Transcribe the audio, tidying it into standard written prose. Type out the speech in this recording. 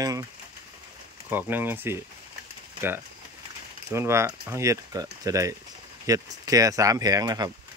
ง คอกหนึ่งจั่งซี้ ก็สมมุติว่าเฮาเฮ็ดก็จะได้เฮ็ดแค่สามแผงนะครับ